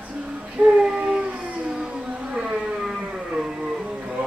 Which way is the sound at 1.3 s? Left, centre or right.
Right.